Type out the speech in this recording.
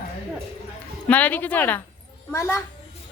मला दे की थोडा. मला.